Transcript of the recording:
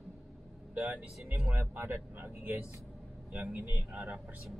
Dan di sini mulai padat lagi guys. Yang ini arah Persib.